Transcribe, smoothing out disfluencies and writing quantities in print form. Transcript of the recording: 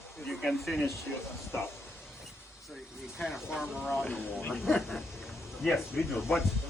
You can finish your stuff. So you kind of farm around the war. Yes, we do, but.